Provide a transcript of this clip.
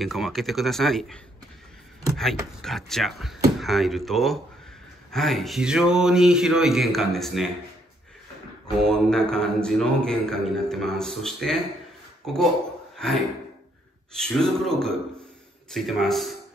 玄関を開けてください。はい、ガチャ。入ると、はい、非常に広い玄関ですね。こんな感じの玄関になってます。そして、ここ、はい、シューズクロークついてます。